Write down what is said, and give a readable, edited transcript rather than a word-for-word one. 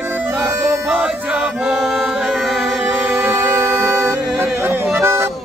та копаться молили.